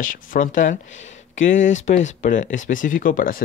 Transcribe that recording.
Frontal, que es específico para hacer.